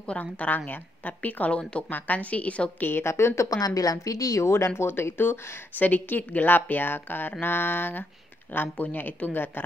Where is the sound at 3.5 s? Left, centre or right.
Left.